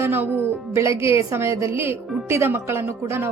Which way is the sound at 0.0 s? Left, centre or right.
Right.